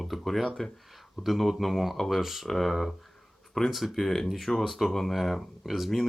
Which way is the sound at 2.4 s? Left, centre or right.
Centre.